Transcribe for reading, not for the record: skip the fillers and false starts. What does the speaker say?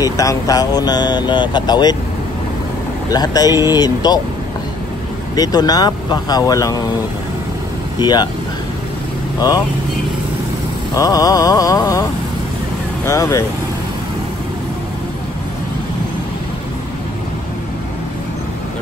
Kita ang tao na nakatawid. Lahat ay hinto. Dito napakawalang hiya. Oh. Oh. Grabe.